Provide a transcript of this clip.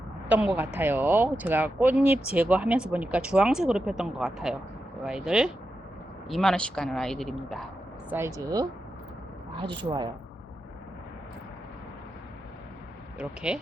것 같아요. 제가 꽃잎 제거하면서 보니까 주황색으로 폈던 것 같아요. 이 아이들 2만원씩 가는 아이들입니다. 사이즈 아주 좋아요. 이렇게.